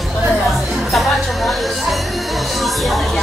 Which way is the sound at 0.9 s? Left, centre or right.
Centre.